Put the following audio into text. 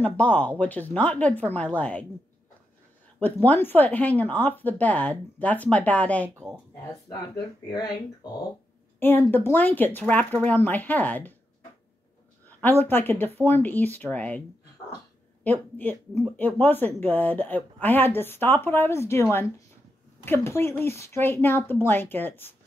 In a ball, which is not good for my leg, with one foot hanging off the bed. That's my bad ankle. That's not good for your ankle. And the blankets wrapped around my head. I looked like a deformed Easter egg. It wasn't good. I had to stop what I was doing, completely straighten out the blankets.